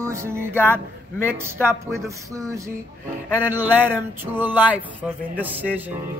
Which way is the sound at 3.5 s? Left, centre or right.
Centre.